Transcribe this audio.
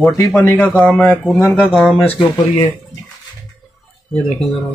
मोटी पन्नी का काम है, कुंदन का काम है इसके ऊपर। ये देखें ज़रा।